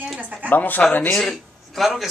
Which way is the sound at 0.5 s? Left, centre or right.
Left.